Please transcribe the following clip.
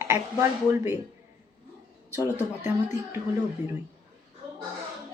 একবার বলবে চলো তোমাতে আমাতে একটু হলেও বেরোই।